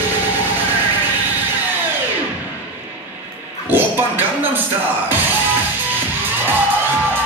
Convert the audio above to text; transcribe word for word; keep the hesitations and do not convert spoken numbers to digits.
오빤 강남스타일.